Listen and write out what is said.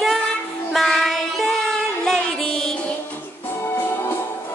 My Fair Lady。